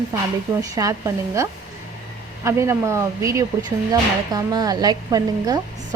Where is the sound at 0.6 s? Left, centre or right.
Centre.